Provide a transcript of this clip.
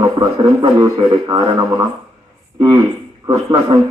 ప్రసరింపజేసేటి కారణమున ఈ కృష్ణ.